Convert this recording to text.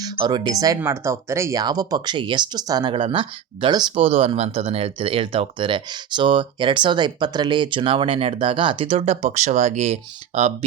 ಅವರು ಡಿಸೈಡ್ ಮಾಡ್ತಾ ಹೋಗ್ತಾರೆ ಯಾವ ಪಕ್ಷ ಎಷ್ಟು ಸ್ಥಾನಗಳನ್ನು ಗಳಿಸ್ಬೋದು ಅನ್ನುವಂಥದ್ದನ್ನು ಹೇಳ್ತಾ ಹೋಗ್ತಾರೆ. ಸೊ 2020ರಲ್ಲಿ ಚುನಾವಣೆ ನಡೆದಾಗ ಅತಿ ದೊಡ್ಡ ಪಕ್ಷವಾಗಿ.